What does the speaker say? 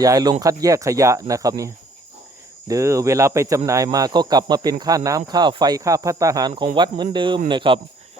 ยายลงคัดแยกขยะนะครับนี่ เด้อเวลาไปจำหน่ายมาก็กลับมาเป็นค่าน้ำค่าไฟค่าภัตตาหารของวัดเหมือนเดิมนะครับ